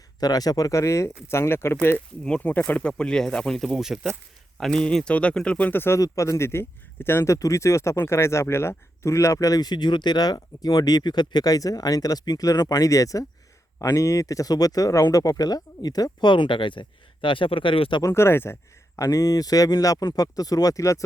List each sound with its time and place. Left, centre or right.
0.2 s speech: left
2.4 s speech: left; by 3.8 s centre
3.8 s speech: centre
4.5 s speech: centre
5.7 s speech: left
6.0 s speech: left
7.3 s speech: left
18.0 s speech: left
18.9 s speech: left